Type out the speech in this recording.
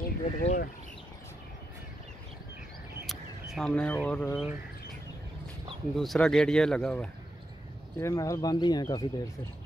Gate वो है सामने और दूसरा गेट ये लगा हुआ है। ये महल बंद ही है काफ़ी देर से।